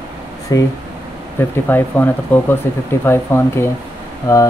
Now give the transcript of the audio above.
C55 phone है, तो Poco C55 phone के।